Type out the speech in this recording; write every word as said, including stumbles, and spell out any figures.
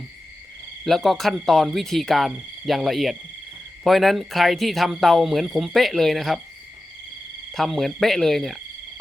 แล้วก็ขั้นตอนวิธีการอย่างละเอียด เพราะฉะนั้นใครที่ทำเตาเหมือนผมเป๊ะเลยนะครับ ทำเหมือนเป๊ะเลยเนี่ย